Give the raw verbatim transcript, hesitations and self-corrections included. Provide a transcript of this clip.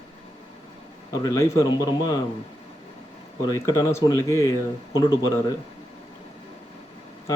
அவருடைய லைஃப்பை ரொம்ப ரொம்ப ஒரு இக்கட்டான சூழ்நிலைக்கு கொண்டுட்டு போகிறாரு.